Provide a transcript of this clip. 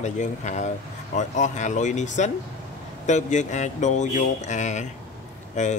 តែយើងប្រើឲ្យអស់អាលុយនេះសិនទៅយើងអាចដូរយកអា។